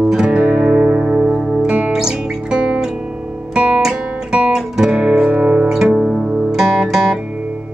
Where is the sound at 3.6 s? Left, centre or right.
Right.